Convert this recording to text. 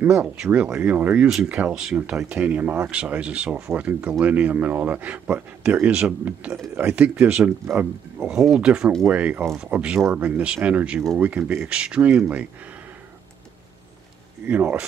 Metals, really. You know, they're using calcium, titanium oxides and so forth, and galenium and all that. But there is I think there's a whole different way of absorbing this energy where we can be extremely, you know,